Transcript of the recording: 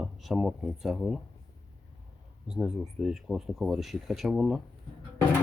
Шамотною цеглою. Знизу стоїть колосникова решітка чавунна.